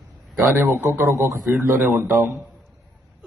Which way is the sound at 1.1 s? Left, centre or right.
Right.